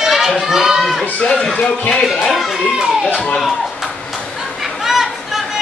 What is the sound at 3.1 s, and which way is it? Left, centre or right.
Speech, left.